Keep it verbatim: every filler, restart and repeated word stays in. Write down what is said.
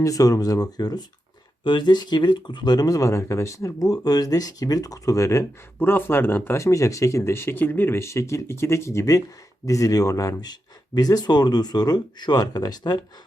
İkinci sorumuza bakıyoruz. Özdeş kibrit kutularımız var arkadaşlar. Bu özdeş kibrit kutuları bu raflardan taşmayacak şekilde şekil bir ve şekil ikideki gibi diziliyorlarmış. Bize sorduğu soru şu arkadaşlar.